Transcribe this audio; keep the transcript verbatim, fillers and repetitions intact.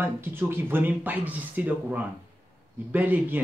Quelque chose qui vraiment pas existé dans le Coran. Il bel et bien.